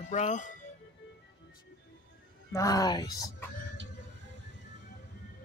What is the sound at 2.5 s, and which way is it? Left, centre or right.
Speech, centre.